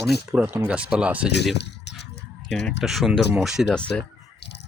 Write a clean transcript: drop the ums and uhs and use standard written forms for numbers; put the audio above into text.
অনেক পুরাতন গাছপালা আছে যদিও। এখানে একটা সুন্দর মসজিদ আছে।